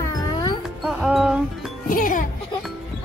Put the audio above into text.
Oo.